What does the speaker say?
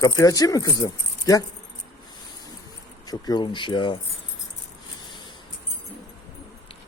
Kapıyı açayım mı kızım? Gel. Çok yorulmuş ya.